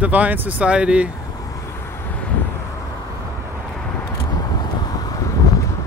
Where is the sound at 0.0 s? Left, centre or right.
Right.